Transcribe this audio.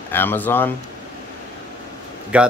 Amazon. Got